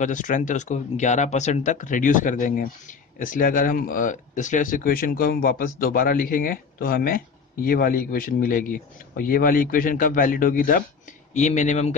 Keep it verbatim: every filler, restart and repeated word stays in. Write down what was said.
जो स्ट्रेंथ है उसको ग्यारह परसेंट तक रिड्यूस कर देंगे। इसलिए अगर हम इसलिए इस इक्वेशन को हम वापस दोबारा लिखेंगे तो हमें ये वाली इक्वेशन मिलेगी। और ये वाली इक्वेशन कब वैलिड होगी? जब ई मिनिमम का।